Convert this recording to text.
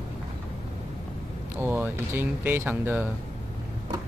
我已经非常的。